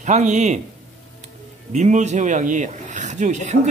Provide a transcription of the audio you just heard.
향이 민물새우 향이 아주.